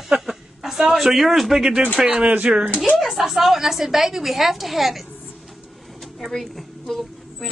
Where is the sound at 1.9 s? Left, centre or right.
Centre.